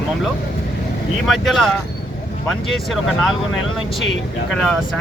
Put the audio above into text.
ఖమ్మంలో ఈ మధ్యలో బంద్ చేసి ఒక 4 నెలల నుంచి ఇక్కడ.